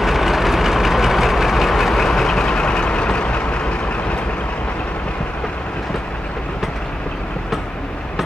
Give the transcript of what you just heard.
(no speech)